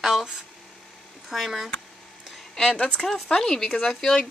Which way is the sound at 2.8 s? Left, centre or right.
Left.